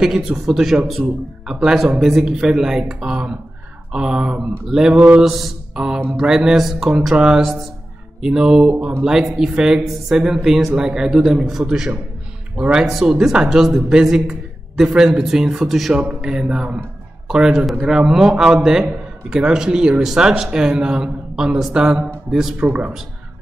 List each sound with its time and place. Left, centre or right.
0.0 s a man's voice: centre